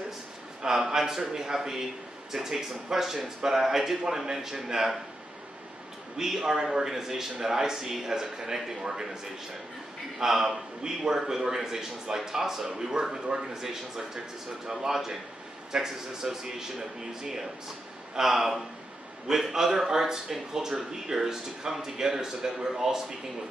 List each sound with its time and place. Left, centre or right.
0.7 s speech: centre
6.4 s speech: centre
10.8 s speech: right
11.1 s speech: centre